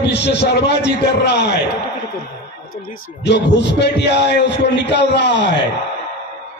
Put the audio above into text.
विश्व शर्मा जी कर रहा है, जो घुसपैठिया है उसको निकाल रहा है।